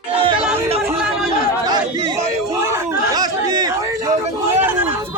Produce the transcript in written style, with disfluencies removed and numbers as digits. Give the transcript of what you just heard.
Justice!